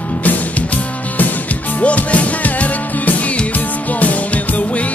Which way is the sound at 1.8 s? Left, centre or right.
Left.